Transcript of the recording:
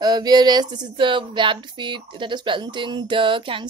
Whereas this is the webbed feet that is present in duck and